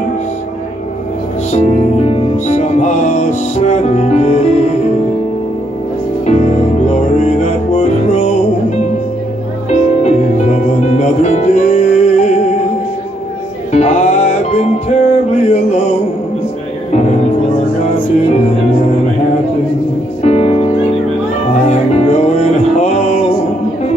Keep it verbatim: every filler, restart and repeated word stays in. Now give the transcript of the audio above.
Seems somehow sadly gay. The glory that was Rome is of another day. I've been terribly alone and forgotten in Manhattan. I'm going home.